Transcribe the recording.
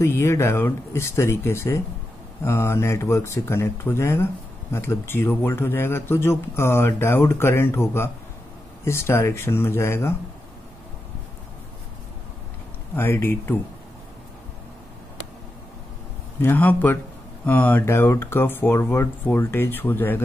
तो ये डायोड इस तरीके से नेटवर्क से कनेक्ट हो जाएगा, मतलब 0 वोल्ट हो जाएगा। तो जो डायोड करंट होगा इस डायरेक्शन में जाएगा ID2। यहाँ पर डायोड का फॉरवर्ड वोल्टेज हो जाएगा।